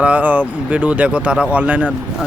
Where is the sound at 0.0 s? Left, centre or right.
Right.